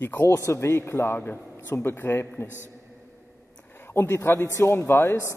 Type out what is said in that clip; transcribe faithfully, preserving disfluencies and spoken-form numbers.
Die große Wehklage zum Begräbnis. Und die Tradition weiß,